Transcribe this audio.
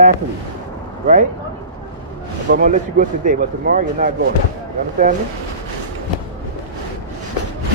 Exactly. Right? But I'm gonna let you go today, but tomorrow you're not going. You understand me?